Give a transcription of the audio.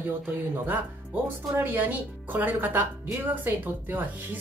容というのが、オーストラリアに来られる方、留学生にとっては必